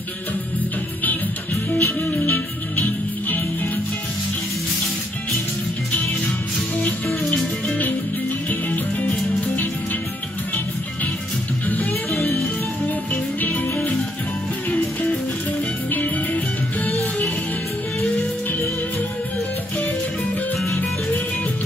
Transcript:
(no speech)